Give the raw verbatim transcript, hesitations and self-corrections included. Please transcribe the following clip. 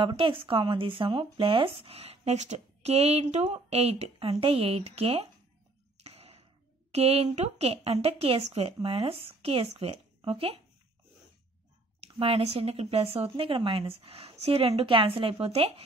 కాబట్టి X common తీసాము plus next k into eight అంటే eight k k into k అంటే k square minus k square okay minus అంటే ఇక్కడ plus అవుతుంది ఇక్కడ మైనస్ సో ఈ రెండు క్యాన్సిల్ అయిపోతే.